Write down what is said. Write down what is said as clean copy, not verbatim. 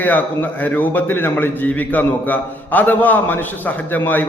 ആക്കുന്ന രൂപത്തിൽ നമ്മൾ ജീവിക്കാൻ നോക്കുക. അഥവാ മനുഷ്യ സഹജമായി.